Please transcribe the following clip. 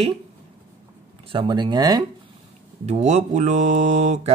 Sama dengan 20.